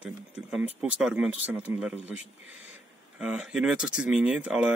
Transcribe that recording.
Tam spousta argumentů se na tomhle rozloží. Jednu věc, co chci zmínit, ale